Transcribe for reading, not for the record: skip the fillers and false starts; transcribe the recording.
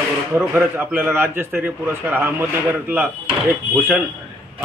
खरोखरच आपल्याला राज्यस्तरीय पुरस्कार हा अहमदनगरातला एक भूषण.